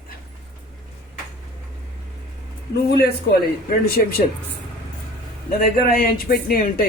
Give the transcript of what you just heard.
నువ్వులు వేసుకోవాలి 2 చెంచాలు. నా దగ్గర ఎంచి పెట్టినవి ఉంటాయి.